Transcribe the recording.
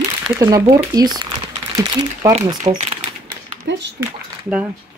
Это набор из 5 пар носков. 5 штук? Да.